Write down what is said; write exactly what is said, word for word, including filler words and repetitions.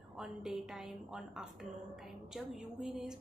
On day time, on afternoon time. जब UV rays.